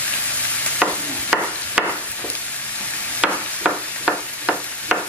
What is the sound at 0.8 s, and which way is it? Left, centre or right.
Stir, centre.